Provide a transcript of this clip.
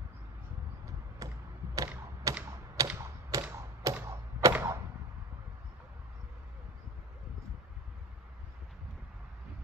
(no speech)